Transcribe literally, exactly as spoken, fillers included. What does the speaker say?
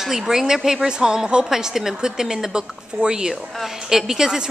Bring their papers home, hole punch them, and put them in the book for you. It, because it's